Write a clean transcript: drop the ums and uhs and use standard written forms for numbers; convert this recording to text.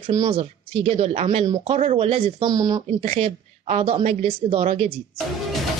في النظر في جدول الأعمال المقرر والذي تضمن انتخاب أعضاء مجلس إدارة جديد.